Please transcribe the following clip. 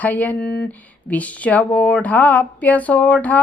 വിശ്വവോഢാപ്യസോഢാ.